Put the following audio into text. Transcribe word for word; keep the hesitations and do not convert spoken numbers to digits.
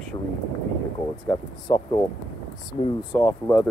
Luxury vehicle. It's got the subtle, smooth, soft leather.